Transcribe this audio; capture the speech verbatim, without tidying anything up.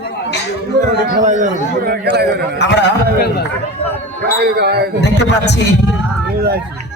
আমরা দেখতে পাচ্ছি।